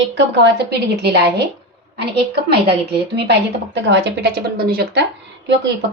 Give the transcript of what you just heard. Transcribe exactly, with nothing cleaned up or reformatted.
एक कप गव्हाचं पीठ घेतलेलं आहे आणि एक कप मैदा घेतलेला आहे. तुम्ही पाहिजे तर फक्त गव्हाच्या पिठाचे पण बनवू शकता किंवा फक्त.